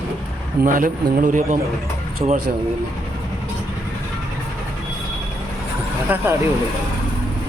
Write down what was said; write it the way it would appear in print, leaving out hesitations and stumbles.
എന്നാലും നിങ്ങളൊരിപ്പം ശുപാർശ മതിയല്ലേ? അടിപൊളി.